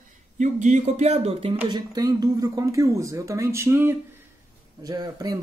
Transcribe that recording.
E o guia copiador, que tem muita gente que tem dúvida como que usa. Eu também tinha, já aprendi.